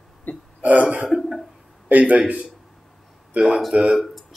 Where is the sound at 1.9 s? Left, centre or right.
Right.